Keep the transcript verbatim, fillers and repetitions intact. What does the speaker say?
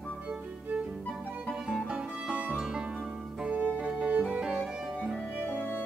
(no speech)